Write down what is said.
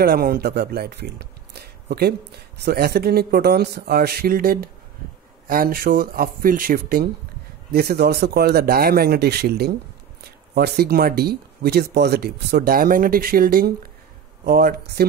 Amount of applied field. Okay, so acetylenic protons are shielded and show upfield shifting. This is also called the diamagnetic shielding or sigma D, which is positive. So diamagnetic shielding or